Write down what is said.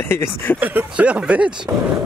Chill, bitch.